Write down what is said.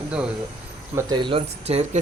ಇದು ಮತ್ತು ಇಲ್ಲೊಂದು ಸ್ಟೇರ್.